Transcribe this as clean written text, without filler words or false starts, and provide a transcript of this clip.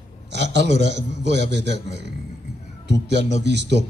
Allora, voi avete, tutti hanno visto.